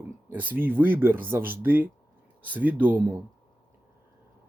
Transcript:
свій вибір завжди свідомо.